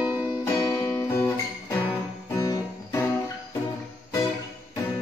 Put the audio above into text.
(no speech)